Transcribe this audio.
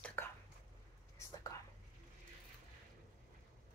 The gum. It's the gum.